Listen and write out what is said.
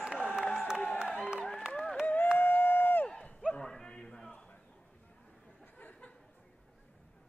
Polgármesteri kerül meg. All right, now you're allowed to.